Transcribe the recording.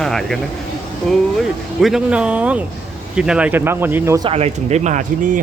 ายกันนะอุ้ยอุ้ยน้องๆ กินอะไรกันบ้างวันนี้โน้ตอะไรถึงได้มาที่นี่?